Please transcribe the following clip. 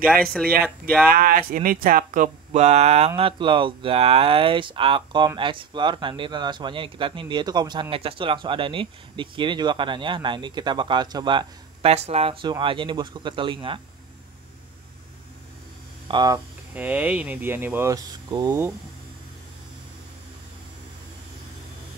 Guys, lihat guys, ini cakep banget loh guys. Acome Explore. Nah ini teman-teman semuanya, kita nih dia tuh kalau misalnya ngecas tuh langsung ada nih di kiri juga kanannya. Nah ini kita bakal coba tes langsung aja nih bosku ke telinga. Oke, ini dia nih bosku.